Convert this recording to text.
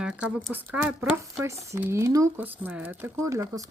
Яка випускає професійну косметику для.